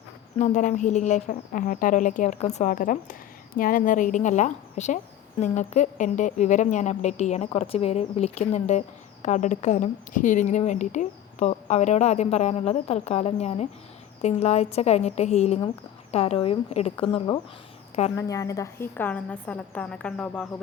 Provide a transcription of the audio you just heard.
Nandanam healing life ടാരോയിലേക്ക് ഏവർക്കും സ്വാഗതം. ഞാനിന്ന് റീഡിംഗ് അല്ല, പക്ഷേ നിങ്ങൾക്ക് എന്റെ വിവരം ഞാൻ അപ്ഡേറ്റ് ചെയ്യാണ്. കുറച്ച് പേര് വിളിക്കുന്നുണ്ട് കാർഡെടുക്കാനും ഹീലിങ്ങിനും വേണ്ടിയിട്ട്. അപ്പോൾ അവരോട് ആദ്യം പറയാനുള്ളത്, തൽക്കാലം ഞാൻ തിങ്കളാഴ്ച കഴിഞ്ഞിട്ട് ഹീലിങ്ങും ടാരോയും എടുക്കുന്നുള്ളൂ. കാരണം ഞാനിതാ ഈ കാണുന്ന സ്ഥലത്താണ്, കണ്ടോ, ബാഹുബലി.